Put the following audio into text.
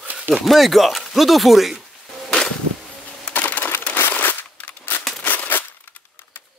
Mega Rotofury.